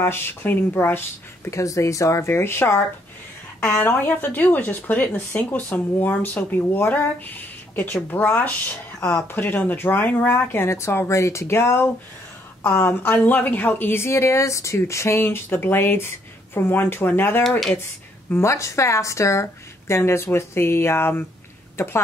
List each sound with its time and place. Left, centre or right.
0.0 s speech: left
1.5 s speech: left
3.6 s speech: left
17.4 s speech: centre
18.3 s speech: left